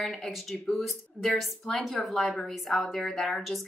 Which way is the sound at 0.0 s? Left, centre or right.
Centre.